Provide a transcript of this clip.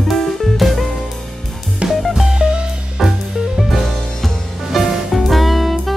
(no speech)